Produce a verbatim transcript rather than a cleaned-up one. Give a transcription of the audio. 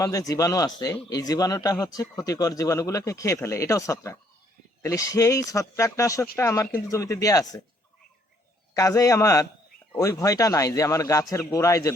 যে জীবাণু আছে, এই জীবাণুটা হচ্ছে ক্ষতিকর জীবাণুগুলোকে খেয়ে ফেলে, এটাও ছত্রাক। তাহলে সেই ছত্রাকনাশকটা আমার কিন্তু জমিতে দেওয়া আছে, কাজেই আমার ওই ভয়টা নাই যে আমার গাছের গোড়ায় যে।